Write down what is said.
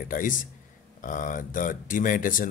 Data is the demagnetization.